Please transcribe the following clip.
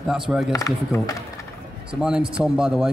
That's where it gets difficult. So my name's Tom, by the way.